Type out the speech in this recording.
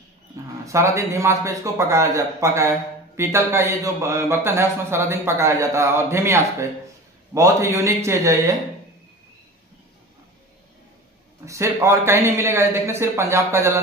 हाँ, सारा दिन धीमा आंच पे इसको पकाया। पीतल का ये जो बर्तन है उसमें सारा दिन पकाया जाता है और धीमी आंच पे। बहुत ही यूनिक चीज है ये, सिर्फ और कहीं नहीं मिलेगा ये देखने, सिर्फ पंजाब का।